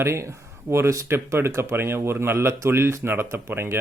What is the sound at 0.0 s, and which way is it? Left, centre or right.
Speech, right.